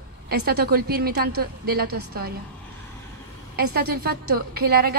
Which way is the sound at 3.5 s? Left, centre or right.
Right.